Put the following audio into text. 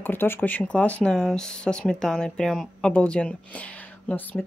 Картошка очень классная, со сметаной, прям обалденно. У нас сметана.